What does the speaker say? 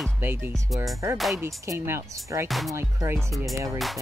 Babies were. Her babies came out striking like crazy at everything.